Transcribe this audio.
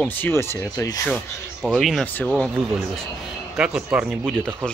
Силосе это еще половина всего вывалилась. Как вот, парни, будет охлаждаться?